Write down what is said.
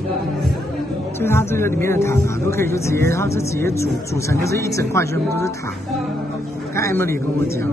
就是它这个里面的糖啊，都可以就直接，它是直接煮成就是一整块全部都是糖。刚 Emily 跟我讲。